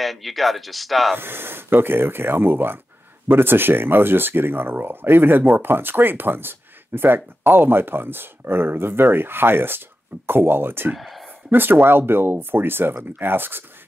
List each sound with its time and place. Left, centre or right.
0.0 s speech: centre
1.1 s speech: right
11.0 s speech: centre
11.5 s speech: right